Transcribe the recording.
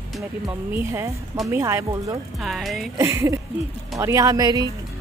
मेरी मम्मी है, मम्मी हाय बोल दो। हाय। और यहाँ मेरी